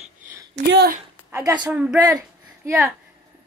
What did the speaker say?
Yeah, I got some bread. Yeah.